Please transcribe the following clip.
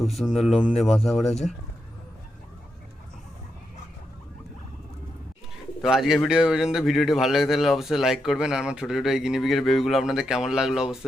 খুব সুন্দর লোম দিয়ে বাসা করেছে। তো আজকের ভিডিও পর্যন্ত। ভিডিওটি ভালো লাগে তাহলে অবশ্যই লাইক করবেন, আর আমার ছোটো ছোটো এই গিনিপিগের বেবিগুলো আপনাদের কেমন লাগলো অবশ্যই।